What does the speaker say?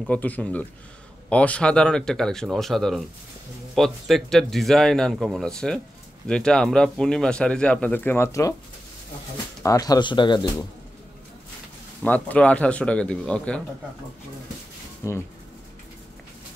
কত সুন্দর, অসাধারণ একটা কালেকশন, অসাধারণ। প্রত্যেকটা ডিজাইন আনকমন আছে, যেটা আমরা পূর্ণিমা শাড়ি যে আপনাদেরকে মাত্র 1800 টাকা দিব, মাত্র 1800 টাকা দিব। ওকে, হুম।